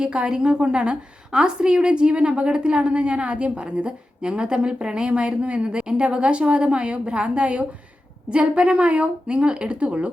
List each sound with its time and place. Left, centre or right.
0.0 s a woman's voice: centre